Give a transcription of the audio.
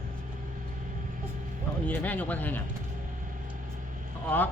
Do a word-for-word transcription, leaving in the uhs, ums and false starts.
เอาอันนี้เลยแม่ยกมาแทนอ่ะ เอาออก